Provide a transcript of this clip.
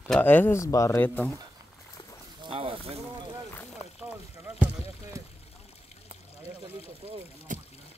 Ese es barreto. Ah, barreto.